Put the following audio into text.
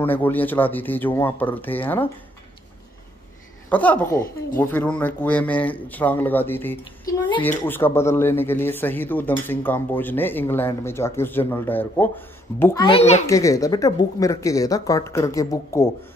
उन्होंने गोलियां चला दी थी जो वहां पर थे, है ना, पता आपको? वो फिर उन्होंने कुएं में छलांग लगा दी थी। फिर उसका बदल लेने के लिए शहीद उधम सिंह काम्बोज ने इंग्लैंड में जाके उस जनरल डायर को बुक में रख के गए था बेटा, बुक में रख के गया था, काट करके बुक को।